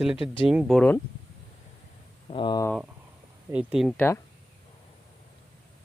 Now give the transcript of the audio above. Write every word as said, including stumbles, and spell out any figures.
Chelated zinc, boron, এই তিনটা।